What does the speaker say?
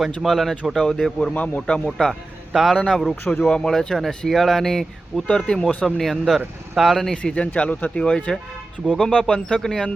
પંચમહાલ અને છોટાઉદેપુરમાં મોટા મોટા તાડના વૃક્ષો જોવા મળે છે અને શિયાળાની ઉતરતી મોસમની અંદર તાડની સિઝન ચાલુ થતી હોય છે. ઘોઘંબા પંથકની અંદર.